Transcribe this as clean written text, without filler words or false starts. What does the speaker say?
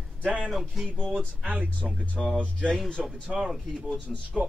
Dan on keyboards, Alex on guitars, James on guitar and keyboards, and Scott